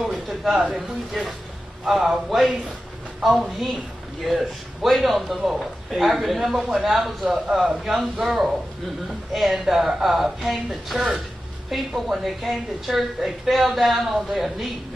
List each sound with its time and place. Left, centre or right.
0.0 s a sound: centre
0.6 s speech: centre
1.9 s a woman's voice: centre